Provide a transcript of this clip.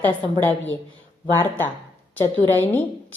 સંભળાવીએ. વાર્તા: ચતુરાઈની.